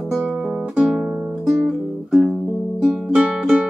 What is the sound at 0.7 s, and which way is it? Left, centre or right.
Music, centre.